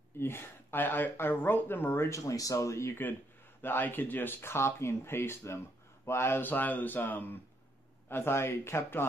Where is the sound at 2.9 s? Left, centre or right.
Left.